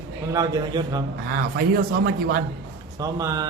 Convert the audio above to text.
เมืองลาวเกียรติยศครับ ไฟต์นี้เราซ้อมมากี่วัน ซ้อมมา